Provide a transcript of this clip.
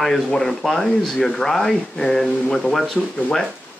Is what it implies. You're dry, and with a wetsuit, you're wet.